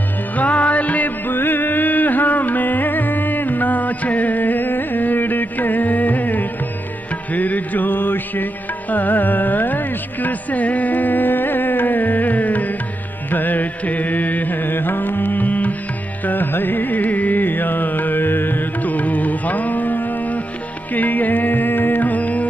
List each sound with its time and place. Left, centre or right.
0.4 s music: left